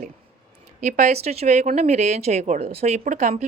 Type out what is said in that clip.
ఈ పై స్టిచ్ వేయకుండా మీరు ఏం చేయకూడదు. సో ఇప్పుడు కంప్లీట్.